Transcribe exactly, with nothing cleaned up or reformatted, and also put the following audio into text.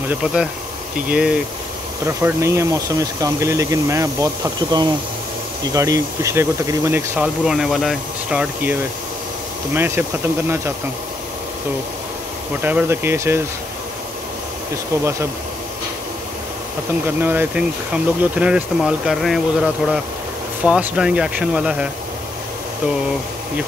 मुझे पता है कि ये प्रेफर्ड नहीं है मौसम इस काम के लिए, लेकिन मैं बहुत थक चुका हूँ। ये गाड़ी पिछले को तकरीबन एक साल पूरा होने वाला है स्टार्ट किए हुए, तो मैं इसे अब ख़त्म करना चाहता हूँ। तो what ever the case is, इसको बस अब ख़त्म करने वाला। I think हम लोग जो थिनर इस्तेमाल कर रहे हैं वो ज़रा थोड़ा fast drawing action वाला है, तो ये।